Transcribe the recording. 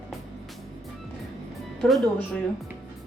Продовжую.